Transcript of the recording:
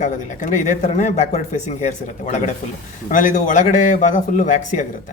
ಆಗೋದಿಲ್ಲ, ಯಾಕಂದ್ರೆ ಇದೇ ತರನೇ backward facing hairs ಇರುತ್ತೆ ಒಳಗಡೆ ಫುಲ್. ಆಮೇಲೆ ಇದು ಒಳಗಡೆ ಭಾಗ ಫುಲ್ ವ್ಯಾಕ್ಸಿ ಆಗಿರುತ್ತೆ.